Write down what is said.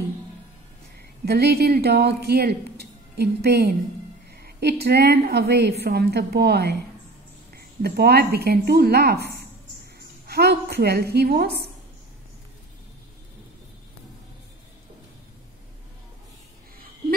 The little dog yelped in pain. It ran away from the boy. The boy began to laugh. How cruel he was!